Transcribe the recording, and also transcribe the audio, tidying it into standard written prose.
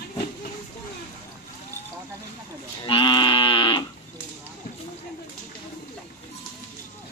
(no speech)